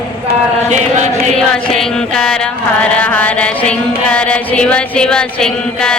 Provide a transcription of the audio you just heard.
Shiva Shiva Shankara Hara Hara Shankara Shiva Shiva Shankara.